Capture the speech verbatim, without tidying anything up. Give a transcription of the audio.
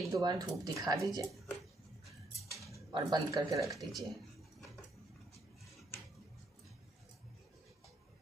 एक दो बार धूप दिखा दीजिए और बंद करके रख दीजिए।